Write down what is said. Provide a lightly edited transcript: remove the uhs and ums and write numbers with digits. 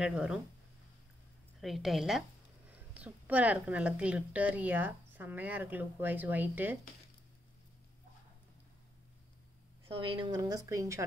வரும் ரீட்டைலில். சூப்பராக இருக்குது, நல்லா கிளிட்டரியாக செம்மையாக இருக்குது look wise white. So வேணுங்கிறவங்க ஸ்க்ரீன்ஷாட்.